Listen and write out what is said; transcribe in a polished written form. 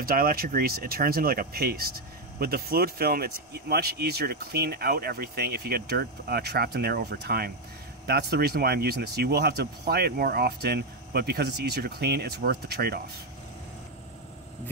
Dielectric grease, it turns into like a paste. With the fluid film, it's much easier to clean out everything if you get dirt trapped in there over time. That's the reason why I'm using this. You will have to apply it more often, but because it's easier to clean, it's worth the trade-off.